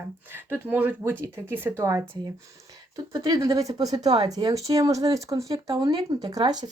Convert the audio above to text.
Тут можуть бути і такі ситуації. Тут потрібно дивитися по ситуації. Якщо є можливість конфлікту уникнути, краще.